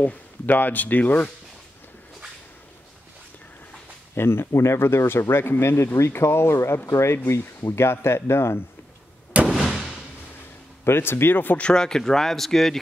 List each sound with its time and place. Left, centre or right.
0.0 s a man's voice: left
4.1 s speech: left
9.5 s fireworks: centre
10.8 s speech: left
11.7 s speech: centre